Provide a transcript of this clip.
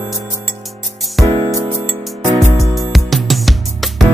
(no speech)